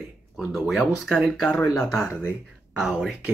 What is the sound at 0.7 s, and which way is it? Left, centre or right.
Speech, centre.